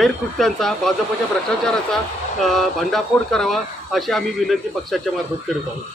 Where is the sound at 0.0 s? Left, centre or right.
Centre.